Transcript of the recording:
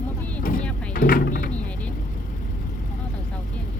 บ่มีเงียบให้เด้มีนี่ให้เด้ เฮาต้องเซาเตียง